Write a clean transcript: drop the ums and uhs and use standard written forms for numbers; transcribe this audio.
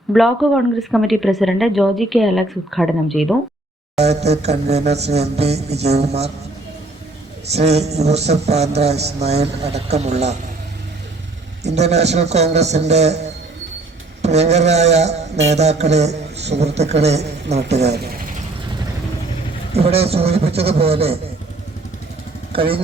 Block Congress committee president Joji K Alex ഉദ്ഘാടനം ചെയ്തു. Panchayat convener Shri MP. Vijayakumar, Shri Yusuf Bandra Ismail അടക്കമുള്ള Indian national കോൺഗ്രസിൻ്റെ പ്രിയങ്കരായ നേതാക്കളെ, സുഹൃത്തുക്കളെ, നാട്ടുകാരെ, ഇവിടെ സൂചിപ്പിച്ചതുപോലെ കഴിഞ്ഞ